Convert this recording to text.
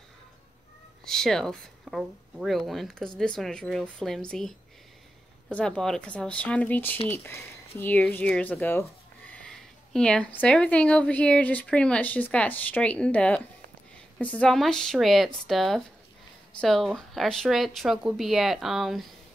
shelf, a real one, because this one is real flimsy. Because I bought it because I was trying to be cheap years, years ago. Yeah, so everything over here just pretty much just got straightened up. This is all my shred stuff. So our shred truck will be at